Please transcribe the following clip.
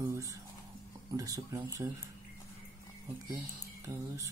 Terus udah sebelum save. Oke, terus.